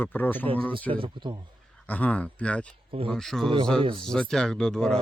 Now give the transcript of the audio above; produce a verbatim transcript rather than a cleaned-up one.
В прошлому році. Десь п'ять років тому. Ага, п'ять. Ну, що Коли, коли за, горі затяг до двора.